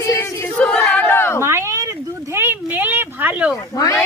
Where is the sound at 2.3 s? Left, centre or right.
Right.